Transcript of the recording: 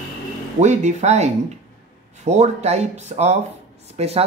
We defined four types of special